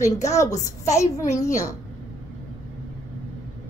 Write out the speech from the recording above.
And God was favoring him.